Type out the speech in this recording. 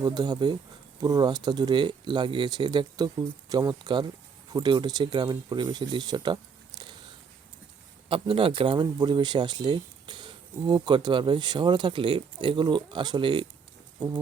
ভাবে পুরো রাস্তা জুড়ে লাগিয়েছে। দেখতেও খুব চমৎকার ফুটে উঠেছে গ্রামীণ পরিবেশের দৃশ্যটা। আপনারা গ্রামীণ পরিবেশে আসলে উপভোগ করতে পারবেন। শহরে থাকলে এগুলো আসলে।